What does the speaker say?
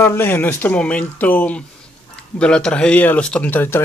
Hablarles en este momento de la tragedia de los 33.